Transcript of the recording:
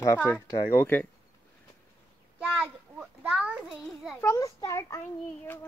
Halfway tag, okay. Gag, that one's easy. From the start, I knew you were.